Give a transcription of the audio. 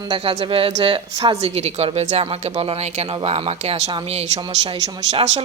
দেখা যাবে যে ফাজিগিরি করবে যে আমাকে বলো নাই কেন, বা আমাকে আসো, আমি এই সমস্যা এই সমস্যা। আসলে।